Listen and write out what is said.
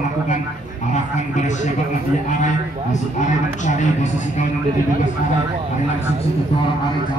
Lakukan arahkan kepada siapakah dia Arai, masih Arai mencari posisi kawan yang lebih bebas. Arai langsung saja dorong Arai.